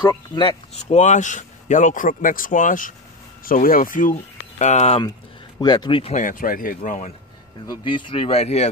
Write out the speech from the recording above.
Crookneck squash, yellow crookneck squash. So we have a few, we got three plants right here growing. These three right here.